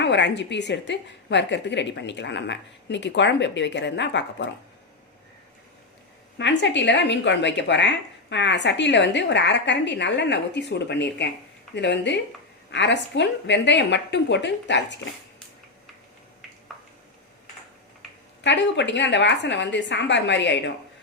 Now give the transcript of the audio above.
ஒரு 5 பீஸ் எடுத்து வறுக்கிறதுக்கு ரெடி பண்ணிக்கலாம். நம்ம இன்றைக்கி குழம்பு எப்படி வைக்கிறதுன்னு தான் பார்க்க போகிறோம். மண் சட்டியில் தான் மீன் குழம்பு வைக்க போகிறேன். சட்டியில் வந்து ஒரு அரை கரண்டி நல்லெண்ணெய் ஊற்றி சூடு பண்ணியிருக்கேன். இதில் வந்து அரை ஸ்பூன் வெந்தயம் மட்டும் போட்டு தாளிச்சிக்கிறேன். கடுகு போட்டிங்கன்னா அந்த வாசனை வந்து சாம்பார் மாதிரி ஆகிடும்.